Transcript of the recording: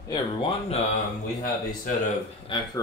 Hey everyone, we have a set of Acura.